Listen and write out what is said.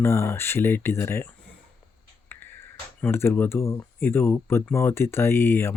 ಶಿಲೆ ಇಟ್ಟಿದ್ದಾರೆ. ನೋಡ್ತಿರ್ಬೋದು, ಇದು ಪದ್ಮಾವತಿ ತಾಯಿ.